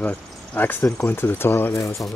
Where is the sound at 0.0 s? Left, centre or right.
Centre; by 2.0 s left.